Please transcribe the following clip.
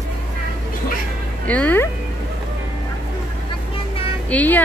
Iya.